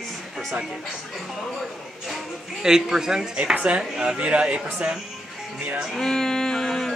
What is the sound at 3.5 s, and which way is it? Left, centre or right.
Speech, right.